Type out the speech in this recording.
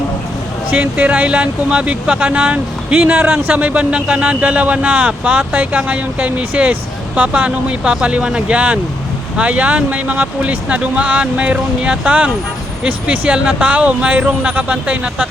Center Island, kumabig pa kanan, hinarang sa may bandang kanan, dalawa na. Patay ka ngayon kay Mrs. Papaano mo ipapaliwanag yan? Ayan, may mga pulis na dumaan, mayroon yatang espesyal na tao, mayroong nakabantay na.